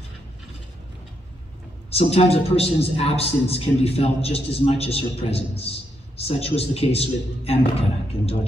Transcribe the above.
Sometimes a person's absence can be felt just as much as her presence. Such was the case with Ambika.